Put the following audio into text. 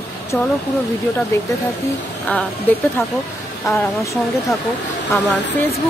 চলো পুরো ভিডিওটা দেখতে থাকো আর আমার সঙ্গে থাকো। আমার ফেসবুক।